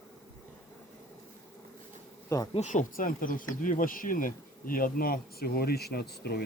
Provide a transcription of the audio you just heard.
Так, ну що, в центр ось дві вощини і одна цьогорічна отстроєна.